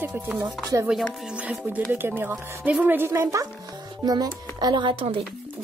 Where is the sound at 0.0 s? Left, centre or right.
Right.